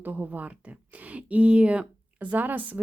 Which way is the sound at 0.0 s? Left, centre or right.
Right.